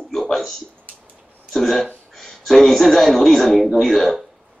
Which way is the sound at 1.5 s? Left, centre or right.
Centre.